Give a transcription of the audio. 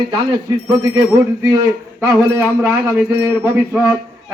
ধানের শীষ প্রতীকে ভোট দিয়ে তাহলে আমরা আগামী দিনের ভবিষ্যৎ।